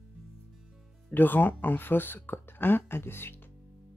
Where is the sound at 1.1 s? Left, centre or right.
Left.